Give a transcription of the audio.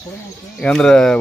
ಯಾಕಂದ್ರೆ.